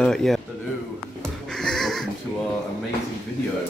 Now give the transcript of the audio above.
Yeah. Hello. Welcome to our amazing video.